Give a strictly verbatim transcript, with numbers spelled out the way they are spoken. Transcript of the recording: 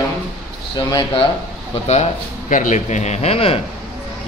हम समय का पता कर लेते हैं, है ना।